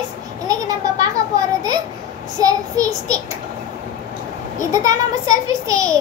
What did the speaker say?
இன்னைக்கு நம்ம பார்க்க போகிறது செல்ஃபி ஸ்டிக். இதுதான் நம்ம செல்ஃபி ஸ்டிக்.